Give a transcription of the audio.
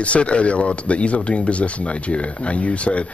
Said earlier about the ease of doing business in Nigeria, and you said